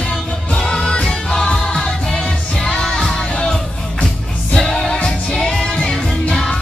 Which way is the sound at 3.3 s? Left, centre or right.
Centre.